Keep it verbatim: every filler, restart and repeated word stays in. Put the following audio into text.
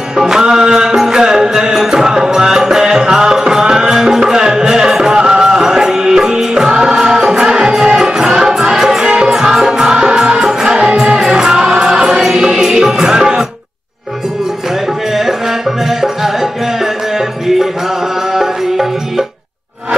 मंगल भवन अमंगल हारी। दशरथ अजर बिहारी।